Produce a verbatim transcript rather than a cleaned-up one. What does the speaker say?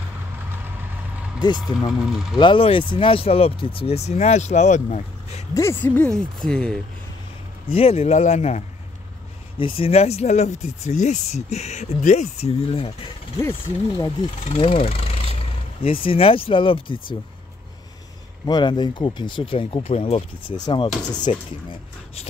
Gde ste, mamuni? Lalo, jesi našla lopticu? Jesi našla odmah? Gde si, Milice? Je li, Lalana? Jesi našla lopticu? Jesi? Gde si, Mila? Gde si, Mila? Gde si? Nemoj. Jesi našla lopticu? Moram da im kupim, sutra im kupujem loptice, samo ako se setim. E. Šta?